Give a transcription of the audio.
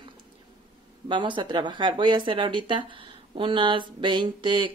Vamos a trabajar. Voy a hacer ahorita unas 20